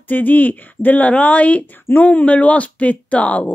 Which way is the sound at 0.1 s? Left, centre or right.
Left.